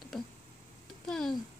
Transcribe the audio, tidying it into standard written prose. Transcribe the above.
对吧？对吧？